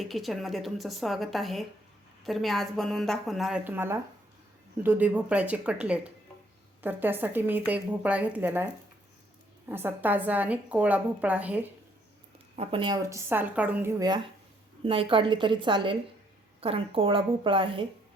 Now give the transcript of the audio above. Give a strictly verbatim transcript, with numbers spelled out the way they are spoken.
किचनमध्ये तुमचं स्वागत आहे. तर मी आज बनवून दाखवणार आहे तुम्हाला दुधी भोपळ्याचे कटलेट. तर त्यासाठी मी इथे एक भोपळा घेतलेला आहे, असा ताजा आणि कोवळा भोपळा आहे. आपण यावरची साल काढून घेऊया. नाही काढली तरी चालेल, कारण कोवळा भोपळा आहे.